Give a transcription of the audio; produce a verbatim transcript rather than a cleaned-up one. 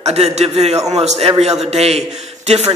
I did a dip video almost every other day, different.